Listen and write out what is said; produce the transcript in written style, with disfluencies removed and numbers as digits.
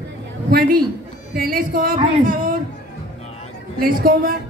Juaní, trae la escoba, por favor. La escoba.